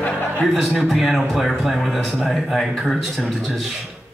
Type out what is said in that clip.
We have this new piano player playing with us, and I encouraged him to just